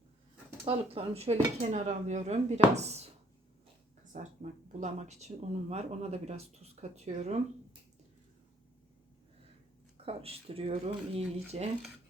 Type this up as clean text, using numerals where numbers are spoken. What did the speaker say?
Balıklarımı şöyle kenara alıyorum. Biraz kızartmak, bulamak için unum var. Ona da biraz tuz katıyorum. Karıştırıyorum iyice.